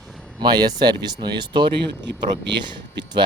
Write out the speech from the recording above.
Має сервісну історію і пробіг підтверджений.